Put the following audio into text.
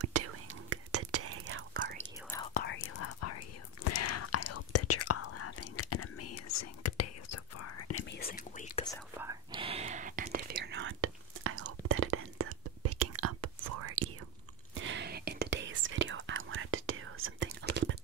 Doing today? How are you? How are you? How are you? I hope that you're all having an amazing day so far, an amazing week so far. And if you're not, I hope that it ends up picking up for you. In today's video, I wanted to do something a little bit